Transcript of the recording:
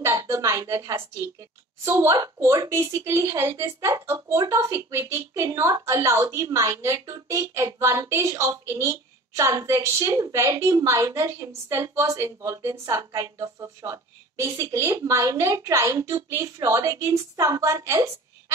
That the minor has taken. So what court basically held is that a court of equity cannot allow the minor to take advantage of any transaction where the minor himself was involved in some kind of a fraud. Basically, minor trying to play fraud against someone else.